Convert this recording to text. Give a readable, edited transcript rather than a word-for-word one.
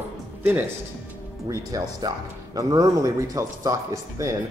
Thinnest retail stock. Now normally retail stock is thin.